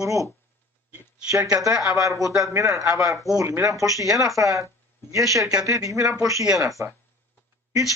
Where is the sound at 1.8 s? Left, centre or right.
Right.